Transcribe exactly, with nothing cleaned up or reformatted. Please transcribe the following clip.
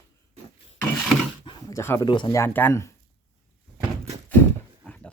เราจะเข้าไปดูสัญญาณกัน อ่ะเดี๋ยว